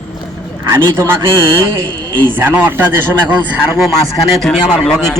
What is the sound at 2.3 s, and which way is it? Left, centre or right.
Speech, right.